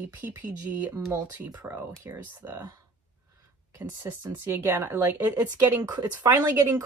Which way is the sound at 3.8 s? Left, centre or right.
Right.